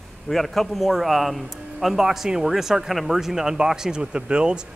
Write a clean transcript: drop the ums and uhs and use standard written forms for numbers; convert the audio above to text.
We got a couple more unboxing, and we're gonna start kind of merging the unboxings with the builds.